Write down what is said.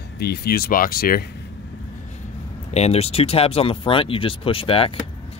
The fuse box here. And there's two tabs on the front you just push back.